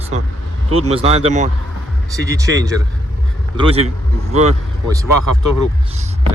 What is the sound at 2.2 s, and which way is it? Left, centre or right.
Speech, centre.